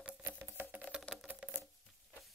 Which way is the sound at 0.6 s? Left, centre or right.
Right.